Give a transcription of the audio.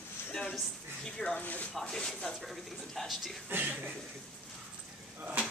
No, just keep your arm near the pocket because that's where everything's attached to.